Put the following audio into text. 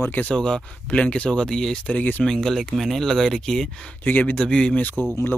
कैसे होगा, प्लेन कैसे होगा। तो ये इस तरह की इसमें एंगल एक मैंने लगाई रखी है, जो कि अभी दबी हुई, मैं इसको मतलब।